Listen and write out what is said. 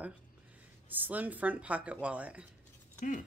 Slim front pocket wallet.